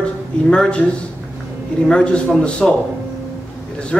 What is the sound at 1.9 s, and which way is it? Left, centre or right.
Speech, centre.